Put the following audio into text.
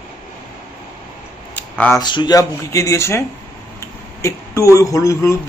আর সৃজা বুকিকে দিয়েছে একটু ওই হলুদ হলুদ।